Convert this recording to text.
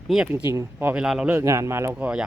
เงียบจริงๆ พอเวลาเราเลิกงานมาเราก็อยาก